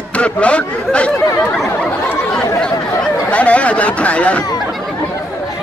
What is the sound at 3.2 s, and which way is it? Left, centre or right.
Speech, centre.